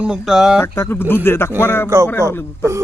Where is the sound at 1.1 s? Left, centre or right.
Left.